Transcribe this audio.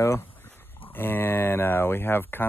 And we have kind